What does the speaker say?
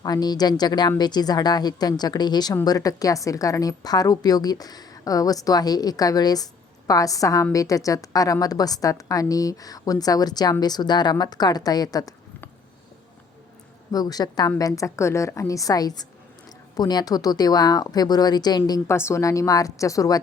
आणि ज्यांच्याकडे आंब्याची झाडं आहेत त्यांच्याकडे हे 100% असेल, कारण हे फार उपयोगी वस्तू आहे. एका वेळेस 5-6 आंबे त्याच्यात आरामात बसतात आणि उंचावरचे आंबेसुद्धा आरामात काढता येतात. बघू शकता आंब्यांचा कलर आणि साईज. पुण्यात होतो तेव्हा फेब्रुवारीच्या एंडिंगपासून आणि मार्चच्या सुरुवात.